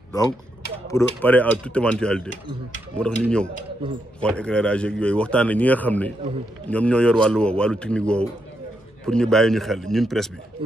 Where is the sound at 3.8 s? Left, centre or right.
Centre.